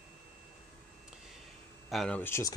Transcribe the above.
And it's just